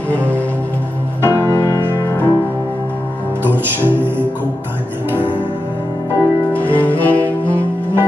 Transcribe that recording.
Dolce compagna che.